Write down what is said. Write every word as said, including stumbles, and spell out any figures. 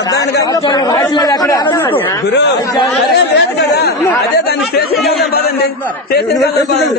గురు అదే లేదు కదా, అదే దాన్ని స్టేషన్కి వెళ్దాం పదండి, స్టేషన్కి వెళ్దాం పదండి.